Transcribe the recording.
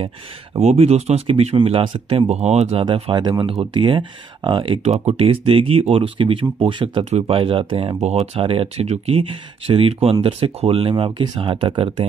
वो भी दोस्तों इसके बीच में मिला सकते हैं, बहुत ज़्यादा फ़ायदेमंद होती है। एक तो आपको टेस्ट देगी और उसके बीच में पोषक तत्व पाए जाते हैं बहुत सारे अच्छे, जो कि शरीर को अंदर से खोलने में आपकी सहायता करते हैं।